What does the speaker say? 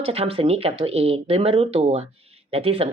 จะทำสิ่งนี้กับตัวเองโดยไม่รู้ตัว และที่สำ